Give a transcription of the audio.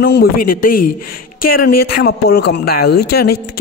ក្នុង1វិនាទី។ គណនាថាមពលកម្ដៅ ចានេះ។